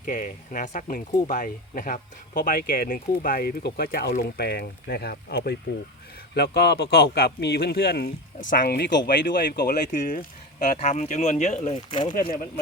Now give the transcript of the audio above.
แก่นะสักหนึ่งคู่ใบนะครับพอใบแก่หนึ่งคู่ใบพี่กบก็จะเอาลงแปลงนะครับ เอาไปปลูก แล้วก็ประกอบกับมีเพื่อนๆสั่งพี่กบไว้ด้วยพี่กบก็เลยถือทำจำนวนเยอะเลยนะเพื่อนๆเนี่ย